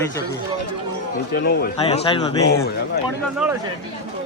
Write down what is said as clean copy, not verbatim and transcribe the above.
નીચે નો હોય. અહીંયા સાઈડમાં બે.